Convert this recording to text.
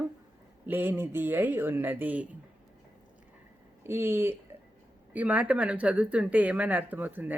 లేనిది అయి ఉన్నది. ఈ మాట మనం చదువుతుంటే ఏమని అర్థమవుతుంది?